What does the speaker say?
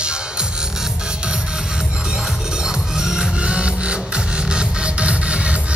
(no speech)